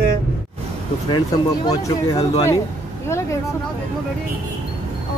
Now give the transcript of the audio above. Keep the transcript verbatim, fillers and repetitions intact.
तो फ्रेंड्स हम पहुंच चुके हैं हल्द्वानी। ये वाला डेढ़ सौ।